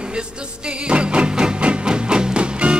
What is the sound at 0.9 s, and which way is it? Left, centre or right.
Music, right.